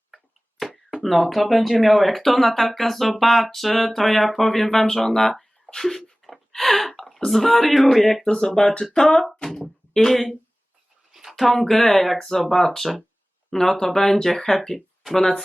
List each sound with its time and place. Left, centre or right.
0.6 s a sound: centre
1.0 s speech: centre
5.6 s a sound: centre
6.5 s gasp: centre
7.3 s speech: centre
8.2 s speech: centre
10.1 s speech: centre
11.1 s a sound: centre
11.3 s speech: centre